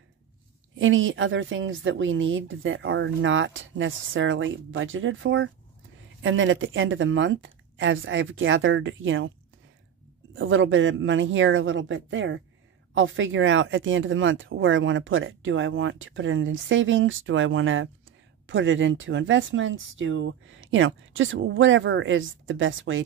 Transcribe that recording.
Any other things that we need that are not necessarily budgeted for. And then at the end of the month, as I've gathered, a little bit of money here, a little bit there, I'll figure out at the end of the month where I want to put it. Do I want to put it in savings? Do I want to put it into investments? Just whatever is the best way.